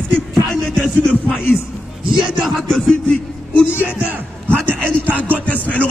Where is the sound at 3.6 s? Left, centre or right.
Left.